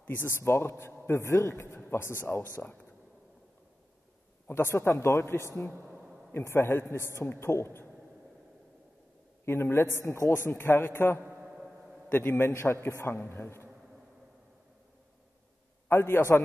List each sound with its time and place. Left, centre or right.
0.0 s a man's voice: left
4.5 s a man's voice: left
5.9 s a sound: centre
6.3 s a man's voice: left
9.5 s a man's voice: left
11.4 s a sound: centre
12.1 s a man's voice: left
15.9 s a man's voice: left